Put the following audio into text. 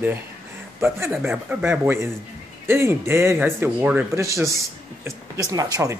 But that bad boy is, it ain't dead. I still water it, but it's just not Charlie.